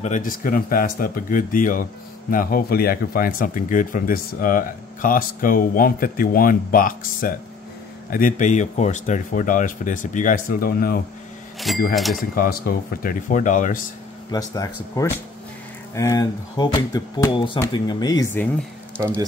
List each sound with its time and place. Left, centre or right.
0.0 s speech: left
11.9 s speech: centre
12.2 s speech: left
14.3 s speech: centre